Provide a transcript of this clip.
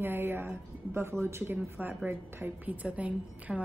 A buffalo chicken flatbread type pizza thing, kind of.